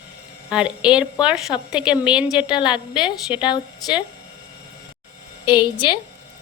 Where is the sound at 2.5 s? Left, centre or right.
Centre.